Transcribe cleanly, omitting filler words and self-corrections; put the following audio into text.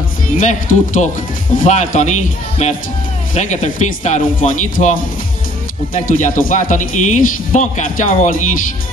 Meg tudtok váltani, mert rengeteg pénztárunk van nyitva, ott meg tudjátok váltani, és bankkártyával is.